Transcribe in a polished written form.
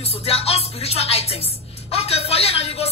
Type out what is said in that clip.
So they are all spiritual items. Okay, for here now you go.